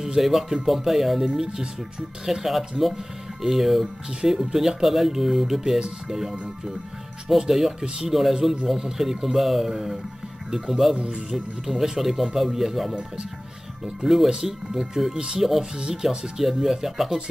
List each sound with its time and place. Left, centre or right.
0.0 s speech: centre
7.3 s speech: centre
11.0 s speech: right
11.3 s speech: centre
14.0 s speech: centre
14.3 s speech: centre